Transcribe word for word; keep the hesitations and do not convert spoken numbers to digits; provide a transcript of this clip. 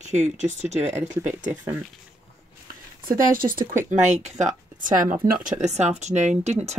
cute just to do it a little bit different. So there's just a quick make that um, I've knocked up this afternoon. Didn't take